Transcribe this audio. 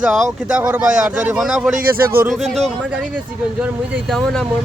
যাও, কিতা করবায় আর, জরিমানা পড়ি গেছে গরু কিন্তু। আমার গাড়ি ফেঞ্চুগঞ্জর, মুই যাইতাম না, মোর।